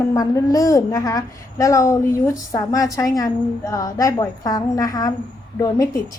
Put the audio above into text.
มันๆลื่นๆนะคะ แล้วเรา reuse สามารถใช้งานได้บ่อยครั้งนะคะ โดยไม่ติด